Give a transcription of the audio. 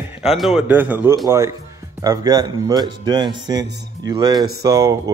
I know it doesn't look like I've gotten much done since you last saw.